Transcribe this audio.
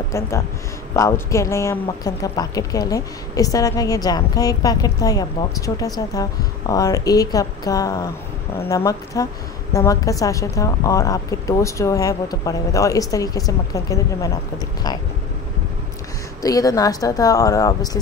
मक्खन का पाउच कह लें या मक्खन का पैकेट कह लें, इस तरह का ये जैम का एक पैकेट था या बॉक्स छोटा सा था, और एक आपका नमक था, नमक का साशे था, और आपके टोस्ट जो है वो तो पड़े हुए थे। और इस तरीके से मक्खन के थे जो मैंने आपको दिखाए। तो ये तो नाश्ता था और ऑब्वियसली।